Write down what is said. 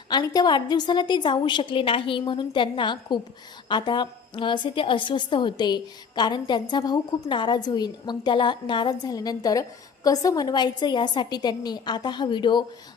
आणि त्या वाढदिवसाला ते जाऊ शकले नाही म्हणून त्यांना खूप आता असे ते अस्वस्थ होते, कारण त्यांचा भाऊ खूप नाराज होईल. मग त्याला नाराज झाल्यानंतर कसं मनवायचं यासाठी त्यांनी आता हा व्हिडिओ.